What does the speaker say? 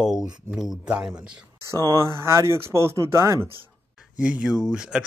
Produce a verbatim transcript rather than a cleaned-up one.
New diamonds. So how do you expose new diamonds? You use a